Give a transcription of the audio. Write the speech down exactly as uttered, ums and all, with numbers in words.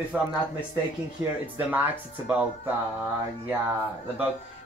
If I'm not mistaken here, it's the max. It's about, uh, yeah, about.